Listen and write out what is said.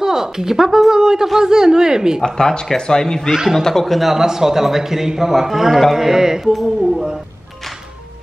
O que que papai e mamãe tá fazendo, Emi? A tática é só a MV que não tá colocando ela nas fotos, ela vai querer ir pra lá. Ah, é. Boa.